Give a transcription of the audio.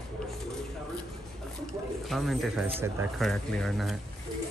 Comment if I said that correctly or not.